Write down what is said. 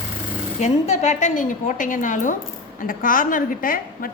எந்த பேட்டர்ன் நீங்கள் போட்டீங்கன்னாலும் அந்த கார்னர்கிட்ட.